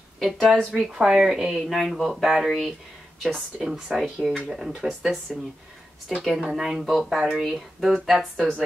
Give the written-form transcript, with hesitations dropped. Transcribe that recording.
It does require a 9-volt battery. Just inside here, you untwist this and you stick in the 9-volt battery. That's those